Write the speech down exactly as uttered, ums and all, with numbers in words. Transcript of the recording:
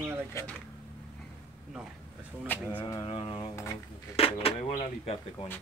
Un alicate. No, eso es una pinza. No, no, no, no, no, te lo debo el alicate, coño.